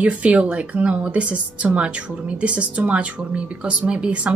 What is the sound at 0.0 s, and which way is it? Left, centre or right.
Speech, right.